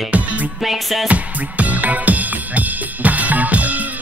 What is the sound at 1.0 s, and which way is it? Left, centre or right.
Music, right.